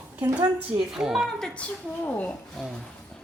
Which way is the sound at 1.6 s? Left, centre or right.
Left.